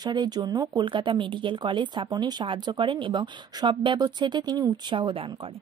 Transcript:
প্রসারের জন্য Kolkata medical college স্থাপনে সাহায্য করেন এবং শব ব্যবচ্ছেদে তিনি উৎসাহ দান করেন।